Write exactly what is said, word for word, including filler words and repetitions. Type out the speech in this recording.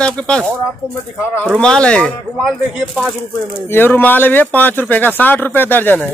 आपके पास। और आपको मैं दिखा रहा हूँ रुमाल है, रुमाल देखिए पाँच रुपए में। ये रुमाल भी है पाँच रुपए का, साठ रुपए दर्जन है।